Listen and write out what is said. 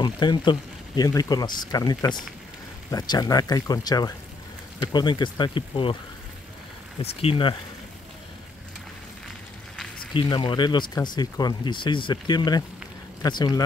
Contento, viendo ahí con las carnitas, la chanaca y con chava. Recuerden que está aquí por esquina Morelos, casi con 16 de septiembre, casi un lado.